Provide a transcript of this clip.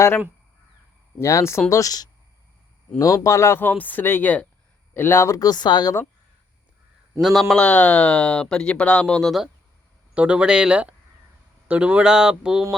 നമസ്കാരം, ഞാൻ സന്തോഷ്. ന്യൂ പാല ഹോംസിലേക്ക് എല്ലാവർക്കും സ്വാഗതം. ഇന്ന് നമ്മൾ പരിചയപ്പെടാൻ പോകുന്നത് തൊടുപുഴ.